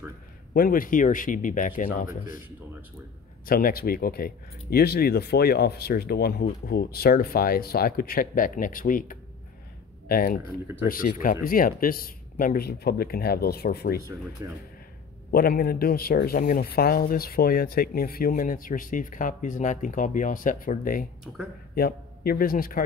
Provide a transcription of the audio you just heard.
When would he or she be back in office? She's on vacation until next week. So next week, okay. Usually the FOIA officer is the one who certifies, so I could check back next week and receive copies. Yeah, this members of the public can have those for free. You certainly can. What I'm going to do, sir, is I'm going to file this FOIA, take me a few minutes, receive copies, and I think I'll be all set for today. Okay. Yep. Your business card.